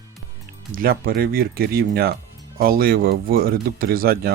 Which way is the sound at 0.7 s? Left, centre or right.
Right.